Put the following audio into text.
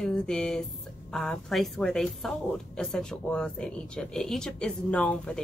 To this place where they sold essential oils in Egypt. And Egypt is known for their